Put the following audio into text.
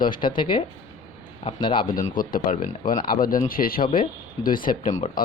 10টা থেকে আপনারা আবেদন করতে পারবেন এবং আবেদন শেষ হবে 2 সেপ্টেম্বর।